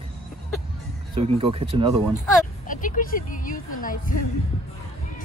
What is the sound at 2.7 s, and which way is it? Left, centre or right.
Speech, left.